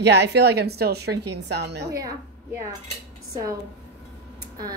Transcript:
Yeah, I feel like I'm still shrinking some. Oh, yeah, yeah. So.